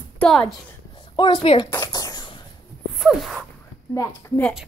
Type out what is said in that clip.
Dodge. Aura Sphere. Magic, magic.